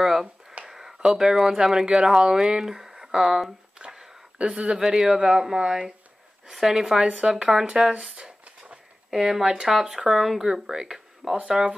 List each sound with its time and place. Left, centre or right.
0.0 s a sound: centre
0.7 s speech: centre
4.4 s speech: right
6.5 s speech: centre
9.1 s speech: centre
11.4 s speech: right